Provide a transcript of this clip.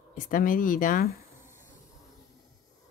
Esta medida.